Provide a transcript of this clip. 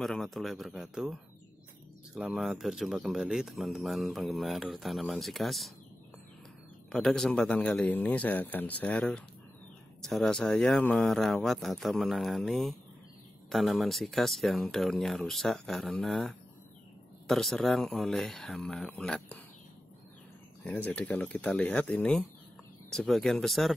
Warahmatullahi wabarakatuh. Selamat berjumpa kembali teman-teman penggemar tanaman sikas. Pada kesempatan kali ini saya akan share cara saya merawat atau menangani tanaman sikas yang daunnya rusak karena terserang oleh hama ulat. Ya, jadi kalau kita lihat ini sebagian besar